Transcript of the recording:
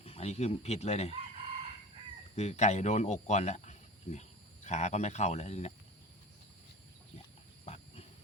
อันนี้คือผิดเลยเนี่ย คือไก่โดนอกก่อนแล้วเนี่ยขาก็ไม่เข้าแล้วทีเนี้ย เนี่ยปัก